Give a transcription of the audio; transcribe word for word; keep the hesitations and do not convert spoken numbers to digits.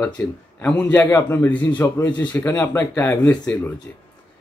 চালাচ্ছেন, এমন জায়গায় আপনার মেডিসিন শপ রয়েছে, সেখানে আপনার একটা অ্যাভারেজ সেল হয়েছে।